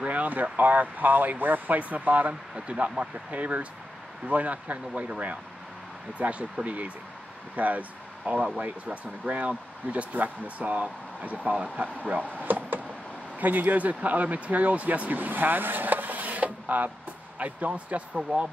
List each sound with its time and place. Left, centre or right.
0.0 s speech: right
2.5 s speech: right
6.1 s speech: right
12.4 s a sound: right
13.4 s speech: right